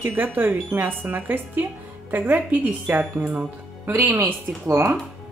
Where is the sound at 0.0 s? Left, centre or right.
Right.